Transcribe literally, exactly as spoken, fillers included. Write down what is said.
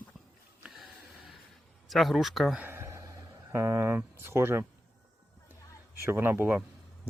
Ця грушка, е, схоже, що вона була.